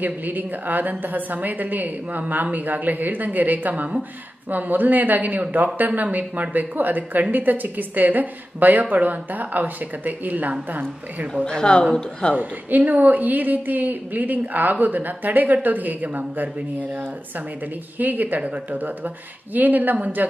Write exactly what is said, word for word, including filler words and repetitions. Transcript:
Bleeding ಆದಂತಹ ಸಮಯದಲ್ಲಿ ma'am ಈಗಾಗಲೇ ಹೇಳ್ದಂಗೆ ರೇಖಾ ಮ್ಯಾಮ್, ಮೊದಲನೇದಾಗಿ ನೀವು ಡಾಕ್ಟರ್ನ ಮೀಟ್ ಮಾಡಬೇಕು. ಅದಕ್ಕೆ ಖಂಡಿತ ಚಿಕಿತ್ಸೆ ಇದೆ, ಭಯ ಪಡುವಂತಹ ಅವಶ್ಯಕತೆ ಇಲ್ಲ ಅಂತ ಹೇಳ್ಬೋದು. ಹೌದು ಹೌದು. ಇನ್ನು ಈ ರೀತಿ ಬ್ಲೀಡಿಂಗ್ ಆಗೋದನ್ನ ತಡೆಗಟ್ಟೋದು ಹೇಗೆ ಮ್ಯಾಮ್? ಗರ್ಭಿಣಿಯರ ಸಮಯದಲ್ಲಿ ಹೇಗೆ ತಡೆಗಟ್ಟೋದು ಅಥವಾ ಏನೆಲ್ಲ ಮುಂಜಾಗ್ರತೆ?